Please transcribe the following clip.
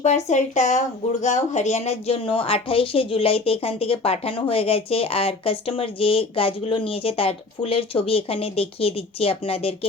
পার্সেলটা গুড়গাঁও হরিয়ানার জন্য 28শে জুলাইতে এখান থেকে পাঠানো হয়ে গেছে। আর কাস্টমার যে গাছগুলো নিয়েছে তার ফুলের ছবি এখানে দেখিয়ে দিচ্ছি আপনাদেরকে।